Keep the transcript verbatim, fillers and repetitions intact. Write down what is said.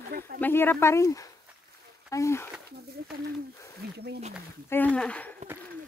Mahirap pa rin. Ay, Mabilisan lang. Video mo yan. Kaya nga.